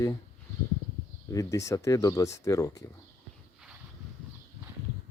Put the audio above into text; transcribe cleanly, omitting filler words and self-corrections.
Від 10 до 20 років.